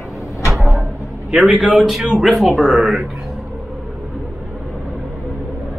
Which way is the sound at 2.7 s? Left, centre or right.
Centre.